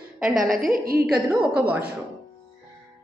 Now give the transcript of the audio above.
And అలాగే ఈ గదిలో ఒక వాష్రూమ్.